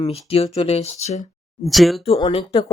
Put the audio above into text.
মিষ্টিও চলে এসছে। যেহেতু অনেকটা।